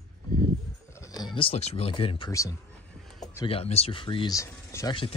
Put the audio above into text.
And this looks really good in person. So we got Mr. Freeze. I actually think.